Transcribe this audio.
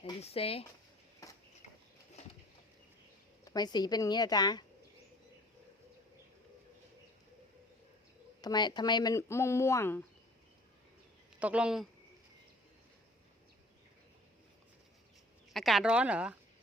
ไหนดูซิ ทำไมสีเป็นอย่างนี้อะจ๊ะ ทำไมมันม่วงม่วง ตกลง อากาศร้อนเหรอ?